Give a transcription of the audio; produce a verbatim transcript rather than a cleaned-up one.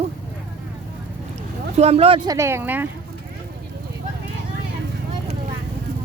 ชวมโลดแสดงนะ